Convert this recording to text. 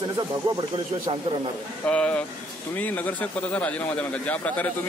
सेनेचा भगवा फडकवल्याशिवाय शांत राहणार नाही. तुम्ही नगरसेवक पदाचा राजीनामा द्या, ज्या प्रकारे तुम्ही.